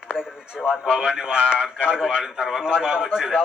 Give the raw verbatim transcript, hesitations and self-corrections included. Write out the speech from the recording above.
దగ్గర నుంచి వాడినాము. భవానీ ఆర్గానిక్ వాడిన తర్వాత బాగా వచ్చేది.